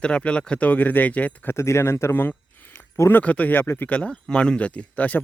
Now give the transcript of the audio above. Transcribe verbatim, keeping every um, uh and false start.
तर आपल्याला खतं वगैरे द्यायचे आहेत. खतं दिल्यानंतर मग पूर्ण खतं हे आपल्या पिकाला मानून जातील. तर अशा.